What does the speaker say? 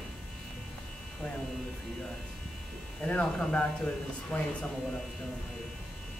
Plan a little bit for you guys. And then I'll come back to it and explain some of what I was doing later.